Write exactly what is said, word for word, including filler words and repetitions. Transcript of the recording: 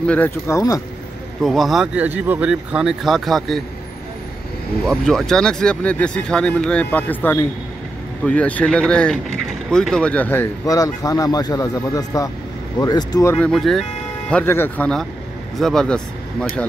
में रह चुका हूँ ना, तो वहाँ के अजीब व गरीब खाने खा खा के अब जो अचानक से अपने देसी खाने मिल रहे हैं पाकिस्तानी, तो ये अच्छे लग रहे हैं, कोई तो वजह है। बहरहाल खाना माशाल्लाह ज़बरदस्त था और इस टूर में मुझे हर जगह खाना ज़बरदस्त माशाल्लाह।